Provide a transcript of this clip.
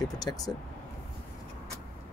Protects it.